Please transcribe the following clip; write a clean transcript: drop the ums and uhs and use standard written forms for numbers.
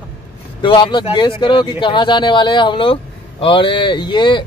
तो आप लोग गेस करो कि कहाँ जाने वाले हैं हम लोग। और ये।